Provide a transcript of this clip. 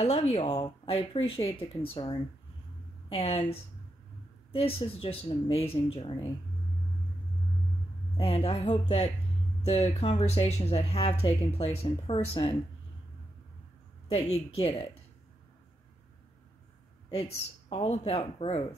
I love you all. I appreciate the concern. And this is just an amazing journey. And I hope that the conversations that have taken place in person, that you get it. It's all about growth.